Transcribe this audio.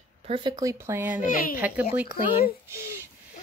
Perfectly planned and impeccably clean.